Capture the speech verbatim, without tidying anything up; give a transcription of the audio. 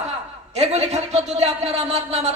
এগুলি ক্ষেত্ৰত যদি আপনারা মাত না।